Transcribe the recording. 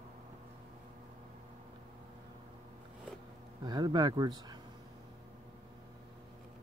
I had it backwards.